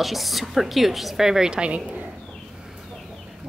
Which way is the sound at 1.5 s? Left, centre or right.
Right.